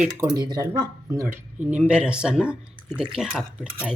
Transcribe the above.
ಇಟ್ಕೊಂಡಿದ್ರಲ್ವ ನೋಡಿ, ಈ ನಿಂಬೆ ರಸನ ಇದಕ್ಕೆ ಹಾಕ್ಬಿಡ್ತಾ.